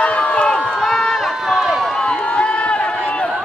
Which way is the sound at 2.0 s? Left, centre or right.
Left.